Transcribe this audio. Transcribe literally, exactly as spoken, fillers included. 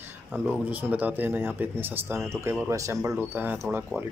लोग जिसमें बताते हैं ना यहाँ पे इतनी सस्ता है, तो कई बार वो असेंबल्ड होता है, थोड़ा क्वालिटी।